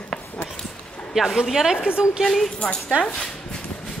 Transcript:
Wacht. Ja, wil jij dat even doen, Kelly? Wacht, hè.